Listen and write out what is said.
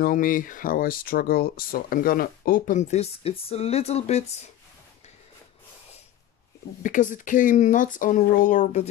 Know me, how I struggle. So I'm gonna open this. It's a little bit, because it came not on roller, but